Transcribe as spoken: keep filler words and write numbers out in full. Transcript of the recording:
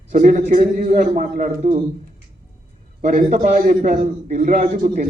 So నేను చిరంజీవి గారు మాట్లాడుతూ వారు ఎంత బాగా చెప్పారు, దిల్ రాజుకు.